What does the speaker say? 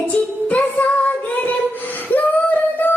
ചിത്രസാഗരം. നൂറു.